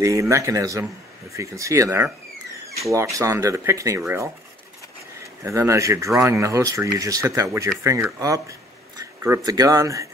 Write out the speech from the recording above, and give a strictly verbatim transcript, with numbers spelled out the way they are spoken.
The mechanism, if you can see in there, locks onto the Picatinny rail. And then as you're drawing the holster, you just hit that with your finger up, grip the gun,